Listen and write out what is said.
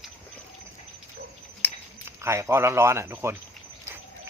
ไข่ก็ร้อนๆอ่ะทุกคน